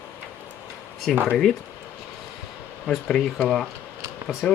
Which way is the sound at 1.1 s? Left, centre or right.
Centre.